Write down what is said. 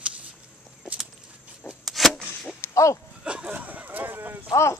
Oh! Oh!